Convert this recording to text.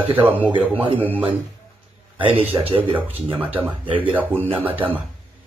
Ate taba mwogerako, mwali mumumanyi. Aye nekira teyayogera ku kinyamatama, yayogera ku namatama.